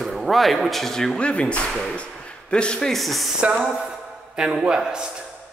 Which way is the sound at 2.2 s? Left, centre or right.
Centre.